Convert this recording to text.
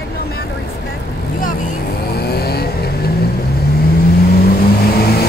No man to respect me. You have an easy one.